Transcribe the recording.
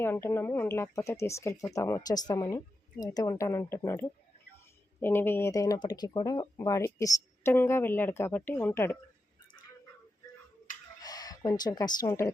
అంటున్నాము, ఉండలేకపోతే తీసుకెళ్ళిపోతాము, వచ్చేస్తామని. అయితే ఉంటానంటున్నాడు. ఎనీవే ఏదైనప్పటికీ కూడా వాడి ఇష్టంగా వెళ్ళాడు కాబట్టి ఉంటాడు. కొంచెం కష్టం ఉంటుంది.